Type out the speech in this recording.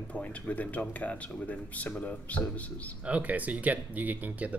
Endpoint within Tomcat or within similar services. Okay, so you can get the